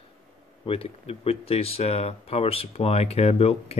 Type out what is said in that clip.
With this power supply cable.